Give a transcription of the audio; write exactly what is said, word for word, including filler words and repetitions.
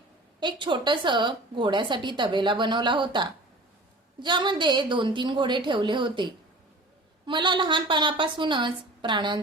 एक छोटंसं घोड्यासाठी तबेला बनवला होता, ज्यामध्ये दोन तीन घोडे ठेवले होते. मला लहानपणापासूनच प्राण्यांचं.